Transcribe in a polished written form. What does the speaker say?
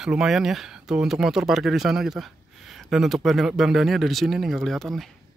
Lumayan ya, tuh untuk motor parkir di sana kita. Dan untuk Bang Dani ada di sini nih, nggak kelihatan nih.